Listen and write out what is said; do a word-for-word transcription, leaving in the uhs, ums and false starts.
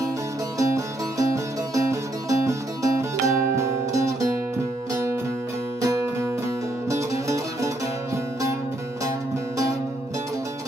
(no speech)